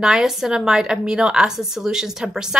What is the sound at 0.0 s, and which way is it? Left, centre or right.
A woman's voice, centre.